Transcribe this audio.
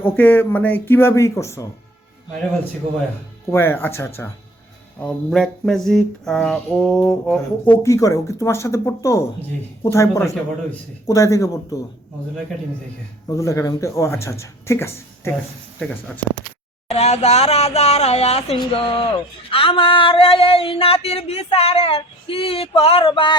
ওকে মানে কিভাবেই করছো? মাইরে ফেলছি কোবায়া। কোবায়? আচ্ছা আচ্ছা। Black magic. ও কি করে? ও কি তোমার সাথে পড়তো? জি। ছোট কোথায় পড়াশোনা? থেকে বড় হইছে। কোথায় থেকে পড়তো? নজরুল একাডেমি থেকে। নজরুল একাডেমিতে। ও আচ্ছা আচ্ছা, ঠিক আছে ঠিক আছে ঠিক আছে, আচ্ছা। রাজা রাজা রায়া সিংহ, আমার এই নাতির বিচারের কি করবা?